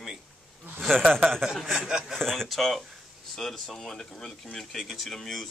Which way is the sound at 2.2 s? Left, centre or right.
Centre.